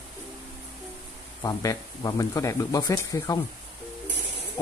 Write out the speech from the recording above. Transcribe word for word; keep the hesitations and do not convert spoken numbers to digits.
Và bẹt và mình có đạt được perfect hay không?